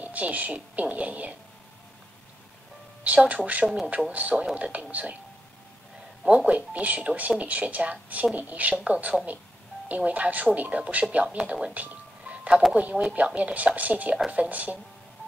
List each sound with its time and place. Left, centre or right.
0.0 s speech: right
3.0 s speech: right
3.6 s speech: centre
4.1 s speech: right
6.2 s speech: right
11.7 s music: right
13.1 s speech: right